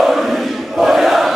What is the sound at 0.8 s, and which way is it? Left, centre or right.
Battle cry, centre.